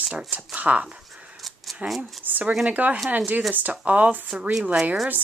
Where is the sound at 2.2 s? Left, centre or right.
Right.